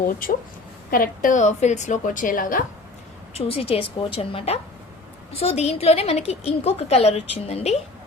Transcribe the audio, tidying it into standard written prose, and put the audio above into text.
Correct ఫిల్స్లోకి వచ్చేలాగా చూసి చేసుకోవచ్చు అనమాట. సో దీంట్లోనే మనకి ఇంకొక కలర్ వచ్చిందండి.